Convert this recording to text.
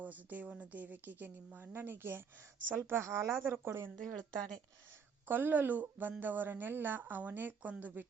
ವಸುದೇವನು ದೇವಕಿಗೆ ನಿಮ್ಮ ಅಣ್ಣನಿಗೆ ಸ್ವಲ್ಪ ಹಾಲಾದರೂ ಕೊಡು ಎಂದು ಹೇಳುತ್ತಾನೆ. ಕೊಲ್ಲಲು ಬಂದವರನ್ನೆಲ್ಲ ಅವನೇ ಕೊಂದು ಬಿಟ್ಟ.